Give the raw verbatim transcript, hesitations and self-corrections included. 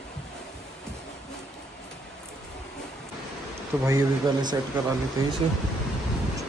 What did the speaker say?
तो भाई अभी पहले सेट करा लेते हैं इसे।